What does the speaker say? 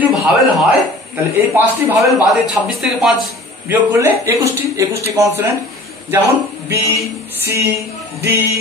vowel হয় তাহলে এই 5টি ভাওয়েল বাদে 26 থেকে 5 বিয়োগ করলে 21টি কনসোনেন্ট, যেমন B, C, D,